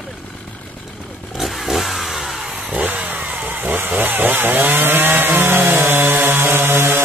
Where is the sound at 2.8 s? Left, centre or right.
Right.